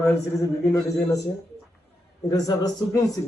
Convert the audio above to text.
Royal সিরিজের বিভিন্ন design আছে। এটা হচ্ছে আপনার সুপ্রিম সিরিজ।